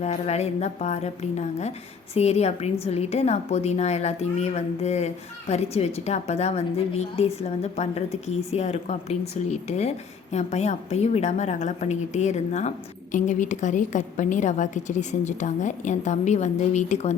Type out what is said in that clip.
வேறு வேலை இருந்தால் பாரு அப்படின்னாங்க. சரி அப்படின்னு சொல்லிட்டு நான் புதினா எல்லாத்தையுமே வந்து பறித்து வச்சுட்டு, அப்போ தான் வந்து வீக் டேஸில் வந்து பண்ணுறதுக்கு ஈஸியாக இருக்கும் அப்படின்னு சொல்லிட்டு என் பையன் அப்பையும் விடாமல் ரகளை பண்ணிக்கிட்டே இருந்தான். எங்கள் வீட்டுக்காரே கட் பண்ணி ரவா கிச்சடி செஞ்சுட்டாங்க. என் தம்பி வந்து வீட்டுக்கு வந்து.